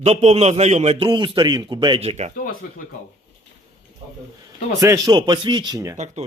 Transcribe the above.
До повного ознайомлення, другу сторінку бейджика. Хто вас викликав? Хто вас Це що, посвідчення? Так точно.